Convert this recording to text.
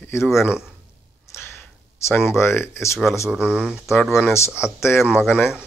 Iruvenu, sung by S. Balasubramanian. Third one is Attaya Magane,